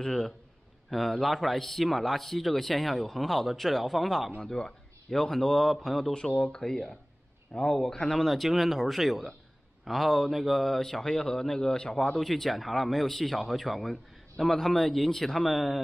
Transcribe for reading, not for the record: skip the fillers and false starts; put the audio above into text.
是，拉出来吸嘛，拉稀这个现象有很好的治疗方法嘛，对吧？也有很多朋友都说可以啊。然后我看他们的精神头是有的，然后那个小黑和那个小花都去检查了，没有细小和犬瘟。那么他们引起他们。